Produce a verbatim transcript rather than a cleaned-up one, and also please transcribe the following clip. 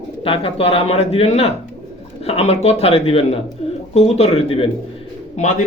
টাকা তো আর আমারে দিবেন না, আমার কথারে দিবেন না, কবুতরের দিবেন। মাদি।